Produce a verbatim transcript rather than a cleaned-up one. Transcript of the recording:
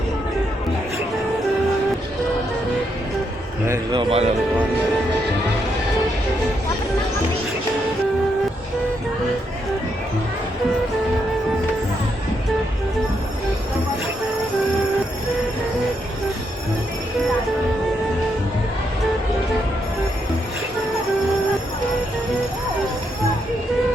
Medyo palaruan.